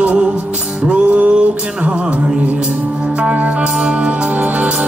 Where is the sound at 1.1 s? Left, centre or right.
Right.